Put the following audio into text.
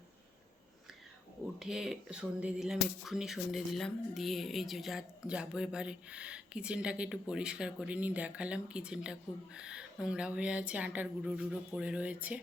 উঠে সন্ধে দিলাম, এক্ষুনি সন্ধে দিলাম, দিয়ে এই যে যাবো এবারে কিচেনটাকে একটু পরিষ্কার করে নিই। দেখালাম কিচেনটা খুব নোংরা হয়ে আছে, আটার গুঁড়ো টুড়ো পড়ে রয়েছে।